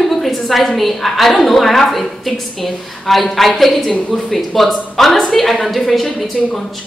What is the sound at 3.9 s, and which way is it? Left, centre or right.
Speech, left.